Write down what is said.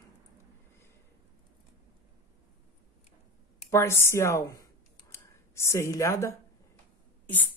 Parcial serrilhada.